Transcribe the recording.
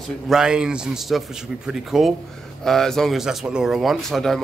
So it rains and stuff, which will be pretty cool. As long as that's what Laura wants, I don't